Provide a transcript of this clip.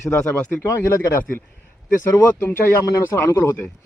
तहसीलदार साहेब असतील किंवा जिल्हाधिकारी असतील, ते सर्व तुमच्या या म्हणण्यानुसार अनुकूल होते.